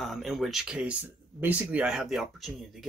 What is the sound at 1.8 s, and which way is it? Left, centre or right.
Speech, centre.